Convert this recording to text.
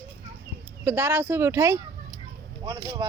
একটু দাঁড়াও, ছবি উঠাই।